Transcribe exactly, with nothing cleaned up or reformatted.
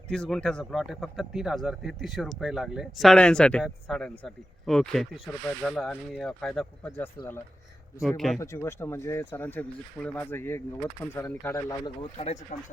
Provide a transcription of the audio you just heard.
तीस गुंठ्याचा प्लॉट आहे, फक्त तीन हजार तेहतीसशे रुपये लागले. साड्यांसाठी? रुपयात साड्यांसाठी. ओके. तेहतीसशे रुपयात झाला आणि अ, फायदा खूपच जास्त झाला. दुसरी ओके. महत्वाची गोष्ट म्हणजे सरांच्या व्हिजिटमुळे माझं हे गवत पण सरांनी काढायला लावलं. गवत काढायचं काम.